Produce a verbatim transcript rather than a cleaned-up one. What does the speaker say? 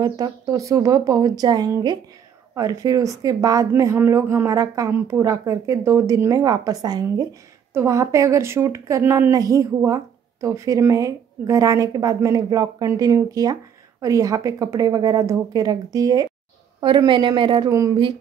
तक, तो सुबह पहुंच जाएंगे और फिर उसके बाद में हम लोग हमारा काम पूरा करके दो दिन में वापस आएंगे। तो वहाँ पे अगर शूट करना नहीं हुआ तो फिर मैं घर आने के बाद मैंने व्लॉग कंटिन्यू किया और यहाँ पे कपड़े वगैरह धो के रख दिए और मैंने मेरा रूम भी।